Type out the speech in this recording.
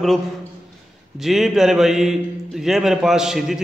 Group. जी प्यारे भाई, ये मेरे पास सीधी।